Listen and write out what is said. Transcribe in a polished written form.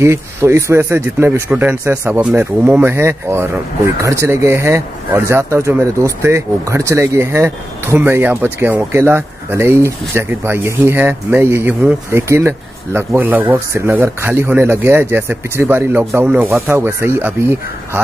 तो इस वजह से जितने भी स्टूडेंट्स हैं सब अपने रूमों में हैं और कोई घर चले गए हैं और ज़्यादातर जो मेरे दोस्त थे वो घर चले गए हैं। तो मैं यहाँ बच गया हूँ अकेला। भले ही जैकेट भाई यही है, मैं यही हूँ, लेकिन लगभग लगभग श्रीनगर खाली होने लग गया है। जैसे पिछली बारी लॉकडाउन में हुआ था वैसे ही अभी।